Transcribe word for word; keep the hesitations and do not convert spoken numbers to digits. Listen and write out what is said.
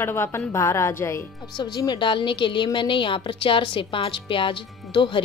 कड़वापन बाहर आ जाए। अब सब्जी में डालने के लिए मैंने यहाँ पर चार से पाँच प्याज, दो हरी।